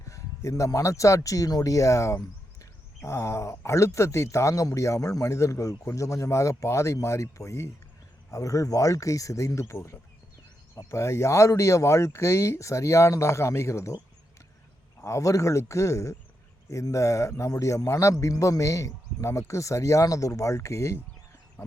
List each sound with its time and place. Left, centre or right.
0.0 s speech: left
15.0 s speech: left